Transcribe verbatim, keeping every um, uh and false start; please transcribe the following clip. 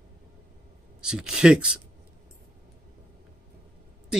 She kicks the